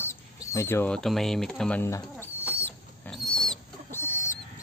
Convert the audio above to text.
Medyo tumahimik naman na. Ayan.